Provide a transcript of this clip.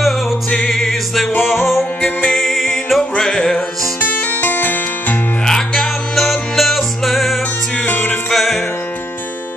They won't give me no rest. I got nothing else left to defend.